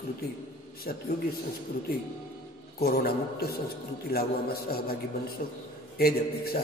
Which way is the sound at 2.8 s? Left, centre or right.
Left.